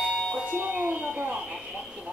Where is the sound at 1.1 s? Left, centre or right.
Right.